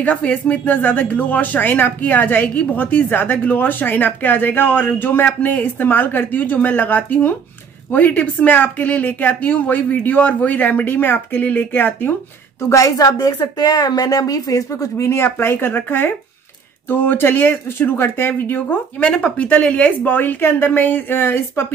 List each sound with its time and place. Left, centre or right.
0.0 s speech: left
12.6 s a woman's voice: left
19.0 s speech: centre; by 21.6 s left